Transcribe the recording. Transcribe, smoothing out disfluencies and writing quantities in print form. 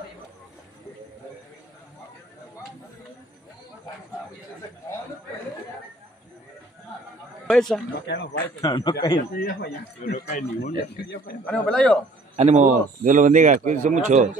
Esa. No cae, no cae ni uno. Ánimo, Pelayo. Ánimo, Dios lo bendiga, cuídense mucho.